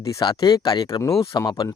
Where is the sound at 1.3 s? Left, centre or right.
Left.